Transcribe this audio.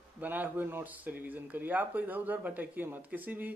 बनाए हुए नोट्स से रिवीजन करिए। आप इधर उधर भटकिए मत, किसी भी।